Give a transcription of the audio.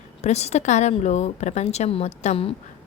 ప్రస్తుత కాలంలో ప్రపంచం మొత్తం.